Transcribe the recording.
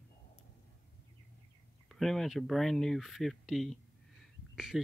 Pretty much a brand new 50,